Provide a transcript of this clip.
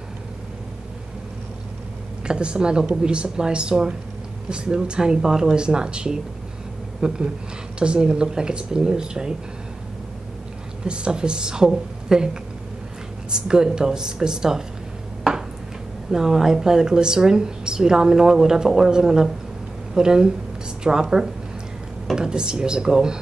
Got this at my local beauty supply store. This little tiny bottle is not cheap. Doesn't even look like it's been used, right? This stuff is so thick. It's good though, it's good stuff. Now I apply the glycerin, sweet almond oil, whatever oils I'm gonna put in this dropper. I got this years ago.